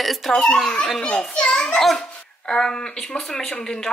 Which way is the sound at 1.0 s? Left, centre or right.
Left.